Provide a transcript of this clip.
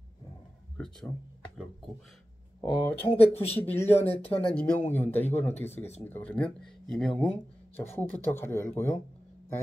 그렇죠. 그렇고 1991년에 태어난 임영웅이 온다. 이건 어떻게 쓰겠습니까? 그러면 임영웅, 자, who부터 가로 열고요.